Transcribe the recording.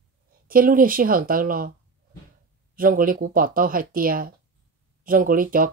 Thiab lub niag sij hawm ntawd los zoo nkaus li kuv pom tau hais tias zoo nkaus li cov